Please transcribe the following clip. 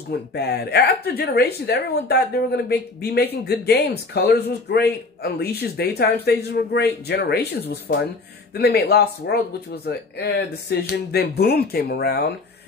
Went bad. After Generations, everyone thought they were going to be making good games. Colors was great. Unleashed's daytime stages were great. Generations was fun. Then they made Lost World, which was a decision. Then Boom came around.